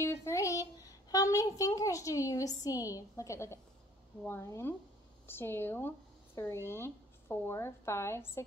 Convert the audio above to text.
2, 3. How many fingers do you see? Look at. 1, 2, 3, 4, 5, 6.